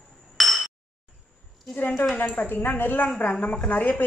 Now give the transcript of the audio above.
இது ரெண்டும் என்னென்னு பார்த்தீங்கன்னா நிர்லான் பிராண்ட். நமக்கு நிறைய பேர்.